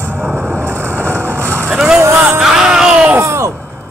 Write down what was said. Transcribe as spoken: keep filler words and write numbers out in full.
I don't know what. Ow!